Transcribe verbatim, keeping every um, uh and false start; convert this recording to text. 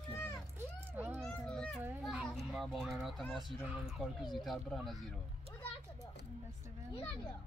من با من تماس ایران رو کار که زیتر برن از ایران. دسته.